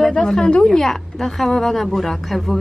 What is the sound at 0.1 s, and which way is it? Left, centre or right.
A woman's voice, centre.